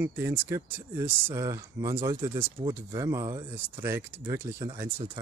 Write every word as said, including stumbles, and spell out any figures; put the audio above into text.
Den es gibt, ist, äh, man sollte das Boot, wenn man es trägt, wirklich in Einzelteilen.